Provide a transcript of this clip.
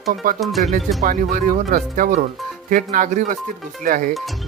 पंपातून ड्रेनेजचे पाणी वर येऊन रस्त्यावरून थेट नागरी वस्तीत घुसले आहे.